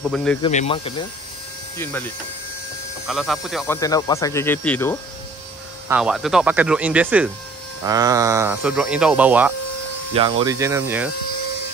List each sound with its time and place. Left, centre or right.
0.1 s speech: centre
0.4 s speech: centre
1.8 s speech: centre
10.1 s speech: centre